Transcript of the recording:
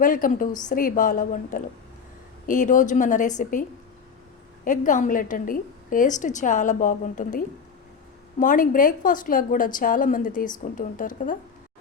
Welcome to Sri Bala వంటలు. ఈరోజు మన recipe egg omelette అండి. టేస్ట్ చాలా బాగుంటుంది. మార్నింగ్ బ్రేక్ఫాస్ట్లో కూడా చాలామంది తీసుకుంటూ ఉంటారు కదా.